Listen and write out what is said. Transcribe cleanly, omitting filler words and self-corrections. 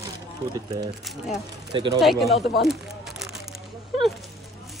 Put it there. Yeah. Take another one. Take Another one.